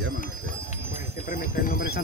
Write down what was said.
Llaman ustedes? Pues siempre me está el nombre.